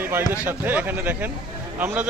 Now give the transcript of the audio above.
এই ভাইদের সাথে এখানে দেখেন আমরা।